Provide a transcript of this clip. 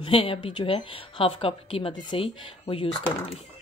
मैं अभी जो है हाफ कप की मदद से ही वो यूज़ करूँगी।